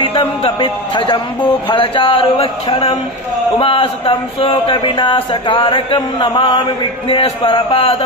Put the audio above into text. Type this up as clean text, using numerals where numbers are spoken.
कपित्थजम्बूफलचारुवक्षणम् उमासुतं शोकविनाशकारकं Namami विघ्नेश्वरपाद।